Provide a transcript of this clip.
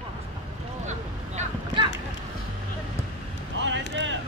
아, 나이스.